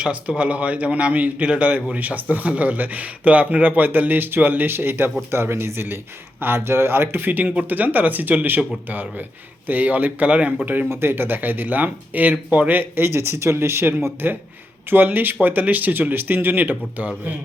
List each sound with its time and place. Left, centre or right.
0.0 s a man's voice: right
10.8 s speech: right